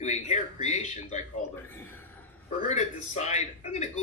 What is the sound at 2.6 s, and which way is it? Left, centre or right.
Speech, left.